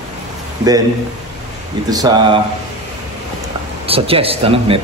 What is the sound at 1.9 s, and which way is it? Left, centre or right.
Speech, centre.